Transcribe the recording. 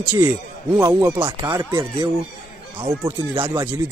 1-1 é o placar, perdeu a oportunidade o Adílio.